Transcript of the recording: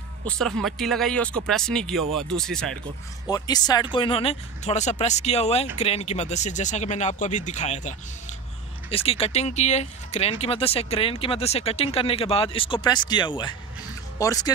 उस तरफ मट्टी लगाई है, उसको प्रेस नहीं किया हुआ दूसरी साइड को, और इस साइड को इन्होंने थोड़ा सा प्रेस किया हुआ है क्रेन की मदद से, जैसा कि मैंने आपको अभी दिखाया था। इसकी कटिंग की है क्रेन की मदद से। क्रेन की मदद से कटिंग करने के बाद इसको प्रेस किया हुआ है और इसके।